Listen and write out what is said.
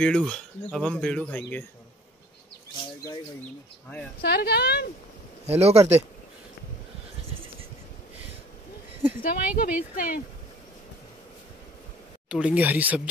बेड़ू, अब हम बेड़ू खाएंगे। सरगम हेलो करते, जमाई को भेजते हैं। तोड़ेंगे हरी सब्जी।